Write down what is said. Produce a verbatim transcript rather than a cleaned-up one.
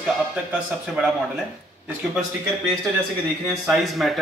का अब तक का सबसे बड़ा मॉडल है। इसके ऊपर स्टिकर पेस्ट है, जैसे कि देख रहे हैं, साइज मैटर।